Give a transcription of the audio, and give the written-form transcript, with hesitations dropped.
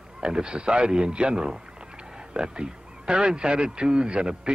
And of society in general, that the parents' attitudes and opinions.